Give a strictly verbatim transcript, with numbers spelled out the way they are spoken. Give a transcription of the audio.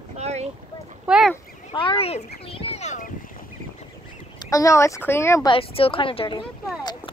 Sorry. Where? Sorry. It's cleaner now. Oh, no, it's cleaner, but it's still kind of dirty.